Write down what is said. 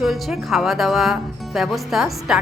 চলছে খাওয়া দাওয়া ব্যবস্থা।